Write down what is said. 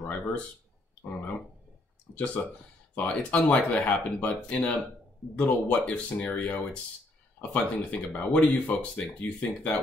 Drivers. I don't know. Just a thought. It's unlikely to happen, but in a little what-if scenario, it's a fun thing to think about. What do you folks think? Do you think that